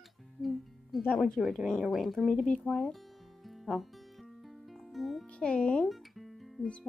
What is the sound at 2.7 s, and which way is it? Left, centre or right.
Music, centre.